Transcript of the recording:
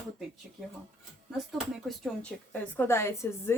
Логотипчик його. Наступний костюмчик складається з